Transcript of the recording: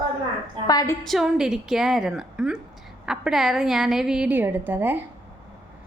പഠിച്ചുകൊണ്ടിരിക്കുകയായിരുന്നു. അപ്പോഴായിരുന്നു ഞാൻ വീഡിയോ എടുത്തത്.